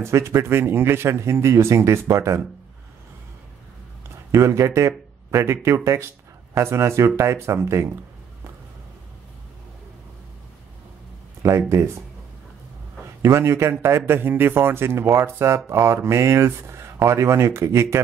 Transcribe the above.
Switch between English and Hindi using this button. You will get a predictive text as soon as you type something like this. Even you can type the Hindi fonts in WhatsApp or mails, or even you can